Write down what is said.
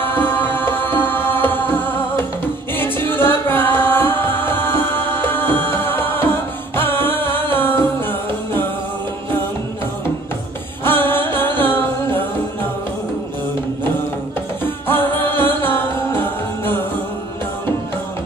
Into the ground. No, no, no, no, no, no. No, no, no, no, no. No, no, no, no.